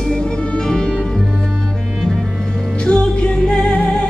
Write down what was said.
Trockene.